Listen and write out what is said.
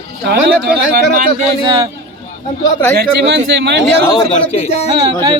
म्हणे पण हे करायचं कोणी? आणि तू आता हे घरची माणसं आहे, मान हो, घरचे. हा, काय.